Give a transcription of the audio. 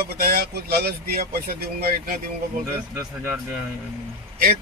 बताया, कुछ लालच दिया, पैसा दूंगा, इतना दूंगा बोल के। 10,000 दिया है। एक।